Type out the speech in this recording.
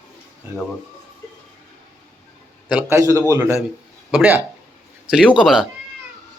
हे बघ. त्याला काय सुद्धा बोललो नाही मी. बबड्या, चल येऊ का बाळा?